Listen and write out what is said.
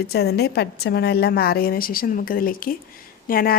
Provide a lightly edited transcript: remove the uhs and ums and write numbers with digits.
അതിന്റെ പച്ചമണമെല്ലാം മാറിയതിന് ശേഷം നമുക്കതിലേക്ക് ഞാൻ